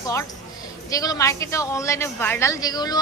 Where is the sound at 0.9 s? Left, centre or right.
Centre.